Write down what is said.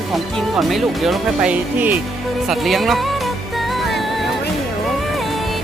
ของกินก่อนไหมลูก เดี๋ยวเราค่อยไปที่สัตว์เลี้ยงเนาะ ยังไม่หิว